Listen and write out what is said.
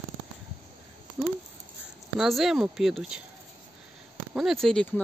Ну, на зиму підуть. Вони цей рік.